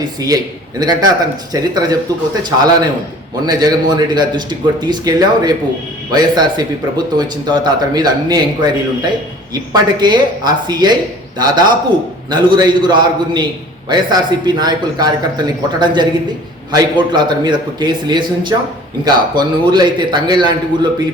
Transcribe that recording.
CI, ఎందుకంటే అతని చరిత్ర చెప్తూ పోతే చాలానే ఉంది. మొన్న జగన్మోహన్ రెడ్డి గారి దృష్టికి కూడా తీసుకెళ్ళాం. రేపు వైఎస్ఆర్సీపీ ప్రభుత్వం వచ్చిన తర్వాత అతని మీద అన్ని ఎంక్వైరీలు ఉంటాయి. ఇప్పటికే ఆ సిఐ దాదాపు నలుగురు, ఐదుగురు, ఆరుగురిని వైఎస్ఆర్సీపీ నాయకుల కార్యకర్తల్ని కొట్టడం జరిగింది. హైకోర్టులో అతని మీద కేసులు వేసి ఉంచాం. ఇంకా కొన్ని ఊర్లో అయితే తంగెళ్ళ లాంటి ఊర్లో.